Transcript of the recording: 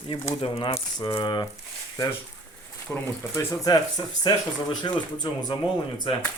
І буде у нас теж кормушка. Тобто це все, що залишилось по цьому замовленню, це.